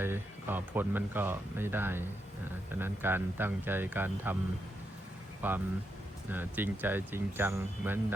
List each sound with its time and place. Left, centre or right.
0.0 s speech: centre
5.4 s speech: centre